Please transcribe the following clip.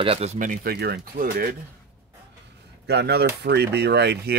I got this minifigure included. Got another freebie right here.